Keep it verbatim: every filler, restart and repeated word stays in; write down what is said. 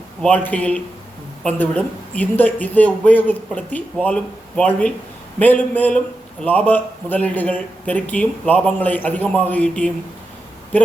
வாழ்க்கையில் வந்துவிடும். இந்த இதை உபயோகப்படுத்தி வாழும் வாழ்வில் மேலும் மேலும் லாப முதலீடுகள் பெருக்கியும் லாபங்களை அதிகமாக ஈட்டியும். பிற.